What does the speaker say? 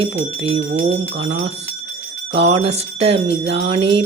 போற்றி. ஓம் கானஷ்டமிதானே.